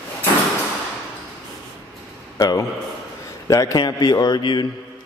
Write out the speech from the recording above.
Oh, that can't be argued.